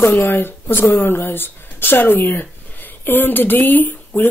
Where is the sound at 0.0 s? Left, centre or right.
Left.